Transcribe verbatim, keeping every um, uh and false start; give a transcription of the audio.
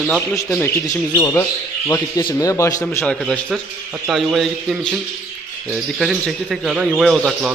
Atmış. Demek ki dişimiz yuvada vakit geçirmeye başlamış arkadaşlar. Hatta yuvaya gittiğim için e, dikkatimi çekti. Tekrardan yuvaya odaklandım.